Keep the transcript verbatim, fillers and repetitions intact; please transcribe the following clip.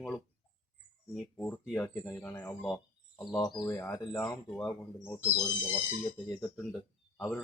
നീ പൂർത്തിയാക്കി നൽകണേ അള്ളാഹ്. അള്ളാഹുവെ, ആരെല്ലാം ദുആ കൊണ്ട് ഇങ്ങോട്ട് പോരുമ്പോൾ വസിയ്യത്ത് ചെയ്തിട്ടുണ്ട്, അവരുടെ.